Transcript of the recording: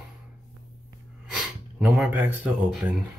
No more packs to open.